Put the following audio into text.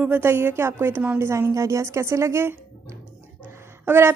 बताइए कि आपको ये तमाम डिज़ाइनिंग आइडियाज़ कैसे लगे। अगर आप।